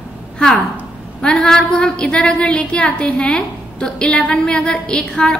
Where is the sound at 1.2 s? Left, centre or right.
Centre.